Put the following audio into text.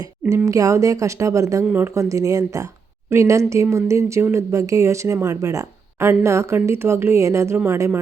ನಿಮ್ಗೆ ಯಾವುದೇ ಕಷ್ಟ ಬರ್ದಂಗೆ ನೋಡ್ಕೊತೀನಿ ಅಂತ. ವಿನಂತಿ, ಮುಂದಿನ ಜೀವನದ ಬಗ್ಗೆ ಯೋಚನೆ ಮಾಡಬೇಡ. ಅಣ್ಣ ಖಂಡಿತವಾಗ್ಲೂ ಏನಾದರೂ ಮಾಡೇ.